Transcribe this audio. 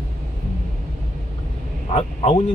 아우님.